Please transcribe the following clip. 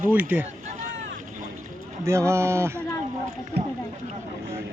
उलटे देवा.